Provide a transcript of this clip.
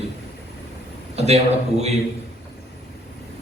അദ്ദേഹം അവിടെ പോവുകയും.